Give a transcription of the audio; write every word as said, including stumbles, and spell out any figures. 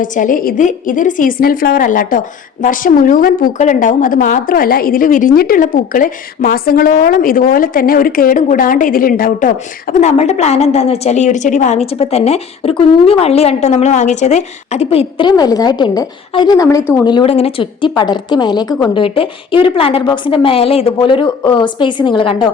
വെച്ചാൽ ഇത് ഇതൊരു സീസണൽ ഫ്ലവർ അല്ല കേട്ടോ. വർഷം മുഴുവൻ പൂക്കളുണ്ടാവും. അത് മാത്രമല്ല, ഇതിൽ വിരിഞ്ഞിട്ടുള്ള പൂക്കൾ മാസങ്ങളോളം ഇതുപോലെ തന്നെ ഒരു കേടും കൂടാണ്ട് ഇതിലുണ്ടാവും കേട്ടോ. അപ്പോൾ നമ്മളുടെ പ്ലാൻ എന്താണെന്ന് വെച്ചാൽ, ഈ ഒരു ചെടി വാങ്ങിച്ചപ്പോൾ തന്നെ ഒരു കുഞ്ഞു വള്ളിയാണ് കേട്ടോ നമ്മൾ വാങ്ങിച്ചത്. അതിപ്പോൾ ഇത്രയും വലുതായിട്ടുണ്ട്. അതിന് നമ്മൾ ഈ തൂണിലൂടെ ഇങ്ങനെ ചുറ്റി പടർത്തി മേലേക്ക് കൊണ്ടുപോയിട്ട് ഈ ഒരു പ്ലാന്റർ ബോക്സിന്റെ മേലെ ഇതുപോലൊരു സ്പേസ് നിങ്ങൾ കണ്ടോ?